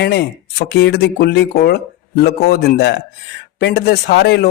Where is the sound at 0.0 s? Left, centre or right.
Left.